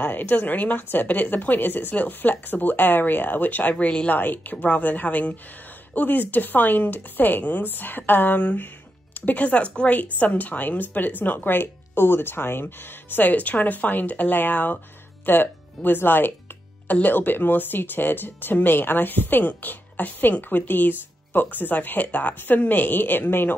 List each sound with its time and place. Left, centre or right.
0.0 s speech: left
3.8 s a woman's voice: centre
4.1 s speech: left